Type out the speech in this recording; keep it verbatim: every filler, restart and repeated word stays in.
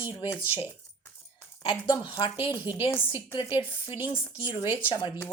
রয়েছে, একদম হার্টের হিডেন সিক্রেটের ফিলিংস কি রয়েছে আমার।